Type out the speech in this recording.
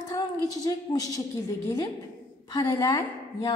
Geçecekmiş şekilde gelip paralel.